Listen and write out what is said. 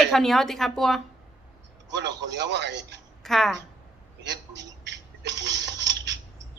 ข้าวเหนียวติคะปู่ เพิ่นเอาข้าวเหนียวมาให้ ค่ะ เฮ็ดบุญ เฮ็ดบุญ